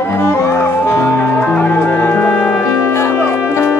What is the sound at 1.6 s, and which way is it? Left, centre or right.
Music, left.